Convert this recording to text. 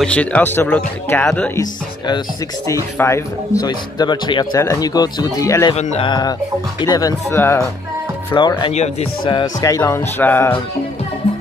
Which is Oosterblokkade is 65, so it's DoubleTree Hotel, and you go to the 11th floor, and you have this Sky Lounge.